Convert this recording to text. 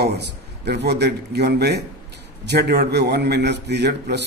Hours. Therefore, that given by Z divided by 1 minus PZ plus.